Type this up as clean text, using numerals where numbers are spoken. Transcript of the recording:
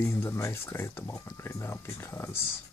Being the nice guy at the moment right now because.